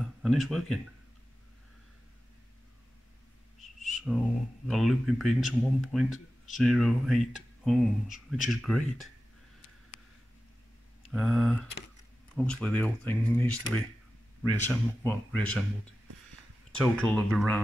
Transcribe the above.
And it's working. So got a loop impedance of 1.08 ohms, which is great. Obviously the whole thing needs to be reassembled. Well, reassembled. A total of around.